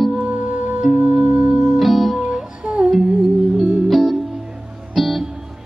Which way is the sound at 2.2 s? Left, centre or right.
Right.